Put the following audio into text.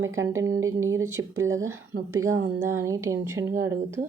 ఆమె కంటి నుండి నీరు చిప్పిల్లగా నొప్పిగా ఉందా అని టెన్షన్గా అడుగుతూ.